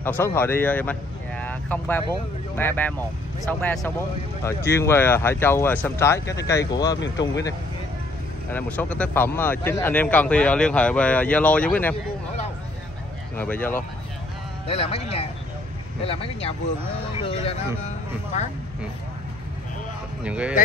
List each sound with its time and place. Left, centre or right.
0.0 s a man's voice: centre
7.0 s speech: left
8.5 s a man's voice: centre
13.4 s a man's voice: centre
14.7 s speech: centre
20.2 s a man's voice: centre